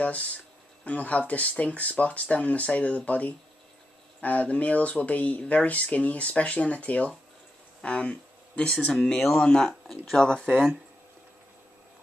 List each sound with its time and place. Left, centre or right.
0.0 s speech: left
7.8 s a sound: left
9.0 s speech: centre